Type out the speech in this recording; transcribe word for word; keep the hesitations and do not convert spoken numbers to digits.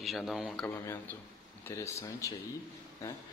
Já dá um acabamento interessante aí, né?